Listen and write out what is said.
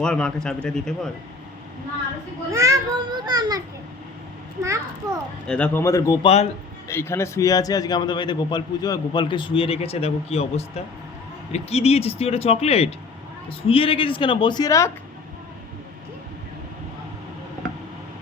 বল মাকে চাবিটা দিতে বল। না বলবো না আমাকে মারবো। এ দেখো আমাদের গোপাল এইখানে শুয়ে আছে। আজকে আমাদের বাড়িতে গোপাল পুজো, আর গোপালকে শুয়ে রেখেছে। দেখো কি অবস্থা। এটা কি দিয়েছিস তুই? ওটা চকলেট? শুয়ে রেখেছিস কেন? বসিয়ে রাখ।